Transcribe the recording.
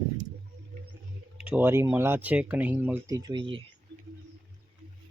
ચોરી મળે છે કે નહીં મળતી જોઈએ.